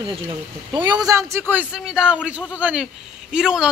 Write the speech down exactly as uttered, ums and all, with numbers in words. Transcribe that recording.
해주려고 했다. 동영상 찍고 있습니다. 우리 소소사님 이러고 나.